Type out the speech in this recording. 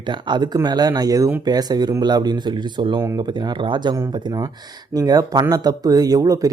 அதுக்கு மேலே நான் எதுவும் பேச விரும்பலை அப்படின்னு சொல்லிட்டு சொல்லுவோம். பார்த்தீங்கன்னா ராஜாவும் பார்த்தீங்கன்னா நீங்கள் பண்ண தப்பு எவ்வளோ பெரிய.